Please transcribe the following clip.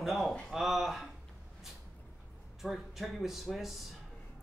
No. Turkey with Swiss.